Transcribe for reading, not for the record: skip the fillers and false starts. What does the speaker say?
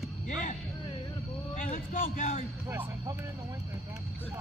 Yeah. Hey, let's go, Gary. Chris, I'm coming in the winter. Don't.